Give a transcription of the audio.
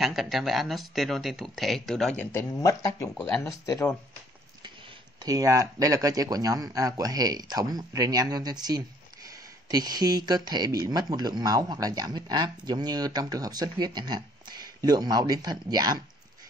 Kháng cạnh tranh với aldosterone trên thụ thể, từ đó dẫn đến mất tác dụng của aldosterone. Thì đây là cơ chế của hệ thống renin angiotensin. Thì khi cơ thể bị mất một lượng máu hoặc là giảm huyết áp, giống như trong trường hợp xuất huyết chẳng hạn, lượng máu đến thận giảm.